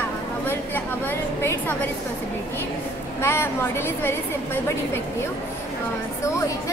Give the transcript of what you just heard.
Our pets, our responsibility. My model is very simple but effective. So in the